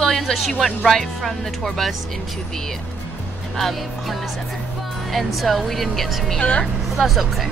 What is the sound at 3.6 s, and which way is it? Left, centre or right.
Speech, centre.